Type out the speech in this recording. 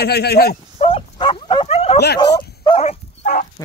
Hey, hey, hey, hey. Lex.